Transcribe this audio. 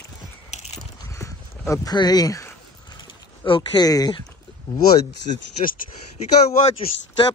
A pretty okay woods. It's just, you gotta watch your step.